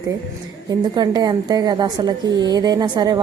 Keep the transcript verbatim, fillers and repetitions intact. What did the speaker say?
ఎందుకంటే అంతే కదా, అసలుకి ఏదైనా సరే.